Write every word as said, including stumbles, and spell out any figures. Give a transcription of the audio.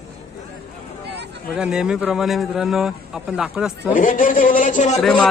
बघा, नेहमीप्रमाणे मित्रांनो, आपण दाखवत असतो. इकडे.